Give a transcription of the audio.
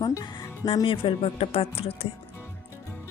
এখন নামিয়ে ফেলবো একটা পাত্রতে।